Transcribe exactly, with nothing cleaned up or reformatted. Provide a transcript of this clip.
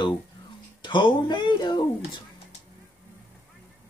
Tomatoes!